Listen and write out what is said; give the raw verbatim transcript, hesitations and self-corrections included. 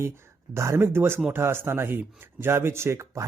धार्मिक दिवस मोठा असतानाही जावेद शेख.